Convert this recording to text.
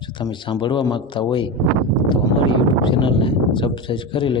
જો તમે સાંભળવા માગતા હોય તો અમારી યુટ્યુબ ચેનલને સબસ્ક્રાઈબ કરી લેજો.